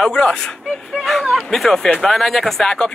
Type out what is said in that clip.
Ugrasz? Mitől félsz? Belemenjek, azt elkapj.